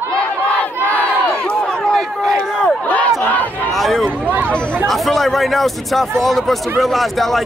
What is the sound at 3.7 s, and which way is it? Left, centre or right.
Speech, centre.